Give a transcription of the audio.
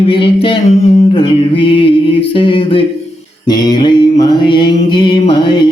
தென்றல் வீசுது, நிலை மயங்கி.